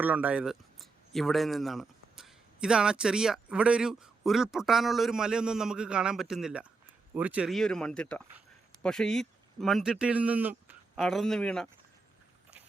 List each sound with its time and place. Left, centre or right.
0.0 s a man's voice: centre